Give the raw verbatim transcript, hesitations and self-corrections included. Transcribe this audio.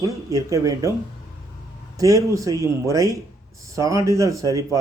இருக்க வேண்டும். தேர்வு செய்யும் முறை, சான்றிதழ் சரிபார்ப்பு.